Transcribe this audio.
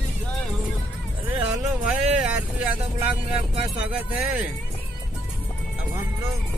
अरे हेलो भाई, RP Yadav blog में आपका स्वागत है। अब हम लोग।